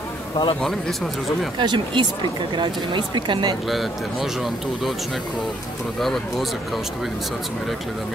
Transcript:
Hvala. Molim, nisam vas razumio. Kažem isprika građanima, isprika ne. Pa gledajte, može vam tu doći neko prodavat boze, kao što vidim sad su mi rekli da